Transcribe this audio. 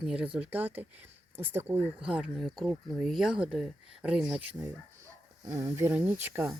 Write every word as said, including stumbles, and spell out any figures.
Результати з такою гарною крупною ягодою риночною. М, Веронічка.